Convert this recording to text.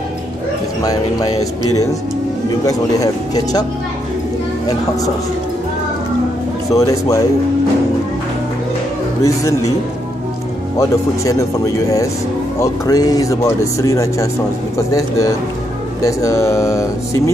In my experience, you guys only have ketchup and hot sauce. So that's why recently all the food channel from the US all craze about the Sriracha sauce, because there's a similar.